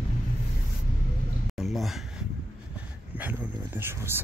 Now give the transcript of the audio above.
الله محلول بعدا نشوفو.